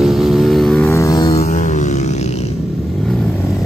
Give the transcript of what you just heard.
(no speech)